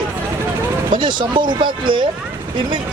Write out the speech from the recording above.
म्हणजे 100 रुपयातले इनमिन.